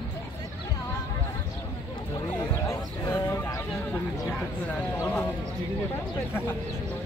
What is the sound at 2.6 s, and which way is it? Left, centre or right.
Livestock, left.